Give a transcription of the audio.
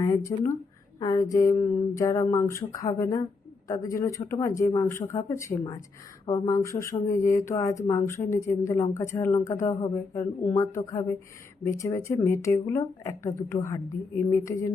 মায়ের জন্য। আর যে যারা মাংস খাবে না তাদের জন্য ছোটো মাছ, যে মাংস খাবে সে মাছ। আবার মাংসর সঙ্গে যেহেতু আজ মাংস এনেছে, এর মধ্যে লঙ্কা ছাড়া লঙ্কা দেওয়া হবে, কারণ উমা তো খাবে। বেছে বেছে মেটেগুলো একটা দুটো হাড্ডি, এই মেটে জন্য।